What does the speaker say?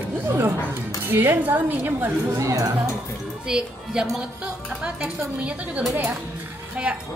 Itu loh. Iya, yang salah mie-nya bukan lu. Iya. Si jjamppong itu tuh apa, tekstur mie-nya tuh juga beda ya. Kayak